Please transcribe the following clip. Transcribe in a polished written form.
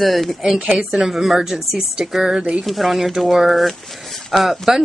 In case of emergency sticker that you can put on your door. Bunch.